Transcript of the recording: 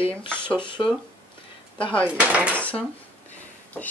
Sosu daha iyi alsın.